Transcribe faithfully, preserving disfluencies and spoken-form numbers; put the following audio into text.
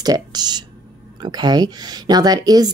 Stitch. Okay, now that is